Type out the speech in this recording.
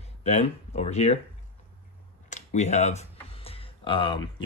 Then over here, we have your